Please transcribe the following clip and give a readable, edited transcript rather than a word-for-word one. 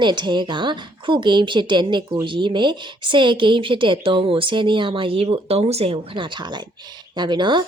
နှစ်ထဲကခုကိန်းဖြစ်တဲ့2ကိုရေးမယ်။10ကိန်းဖြစ်တဲ့3ကို10နေရာမှာရေးဖို့30ကိုခဏထားလိုက်ရပြီနော်။